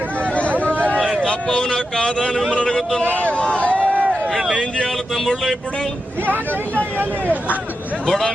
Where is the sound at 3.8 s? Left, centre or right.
Right.